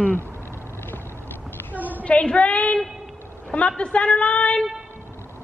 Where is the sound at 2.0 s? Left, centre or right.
Left.